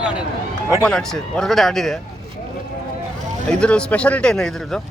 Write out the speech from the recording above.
Open ಆಡಿಸಿ ಹೊರಗಡೆ ಆಡಿದೆ. ಇದ್ರ ಸ್ಪೆಷಾಲಿಟಿ ಏನು ಇದ್ರದ್ದು?